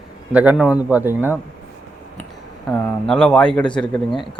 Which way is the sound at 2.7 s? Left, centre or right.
Centre.